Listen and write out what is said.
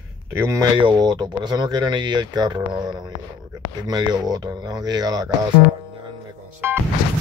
Estoy un medio voto, por eso no quiero ni guiar el carro ahora mismo, porque estoy medio voto. Tengo que llegar a la casa, bañarme, conseguir.